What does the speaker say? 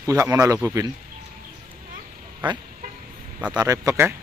Bu sakmono lho, Bubin. Kae. Latar rebek.